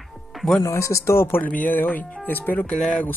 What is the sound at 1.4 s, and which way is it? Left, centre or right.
Speech, left.